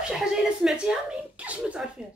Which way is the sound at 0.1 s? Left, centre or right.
Centre.